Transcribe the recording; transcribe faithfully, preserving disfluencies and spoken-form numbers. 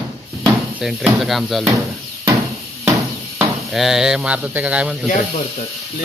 सेंटरिंगचं काम चालू आहे बघा. हे हे मारतात ते का काय म्हणतात रे? भरतात.